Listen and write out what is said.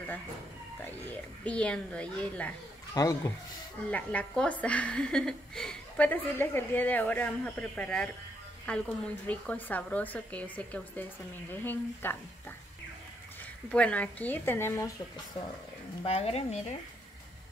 Está ahí hirviendo allí la Algo. La cosa. Puedo decirles que el día de ahora vamos a preparar algo muy rico y sabroso que yo sé que a ustedes también les encanta. Bueno, aquí tenemos lo que son un bagre, miren.